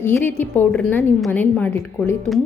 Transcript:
ಈ ರೀತಿ ಪೌಡ್ರನ್ನ ನೀವು ಮನೇಲಿ ಮಾಡಿಟ್ಕೊಳ್ಳಿ, ತುಂಬ.